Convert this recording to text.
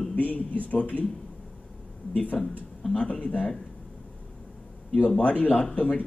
Being is totally different. And not only that, your body will automatically.